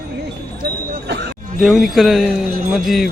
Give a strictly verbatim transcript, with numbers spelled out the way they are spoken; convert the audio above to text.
Deoni कलरमध्ये.